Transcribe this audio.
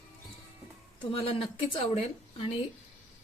तुम्हाला नक्कीच आवडेल आणि.